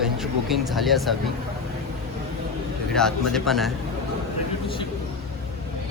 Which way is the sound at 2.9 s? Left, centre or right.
Centre.